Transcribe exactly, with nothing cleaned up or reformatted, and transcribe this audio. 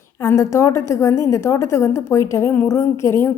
அந்த தோட்டத்துக்கு வந்து இந்த தோட்டத்துக்கு வந்து போயிட்டாவே முருங்கைக்கீரையும்.